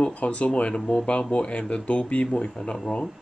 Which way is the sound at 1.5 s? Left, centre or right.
Left.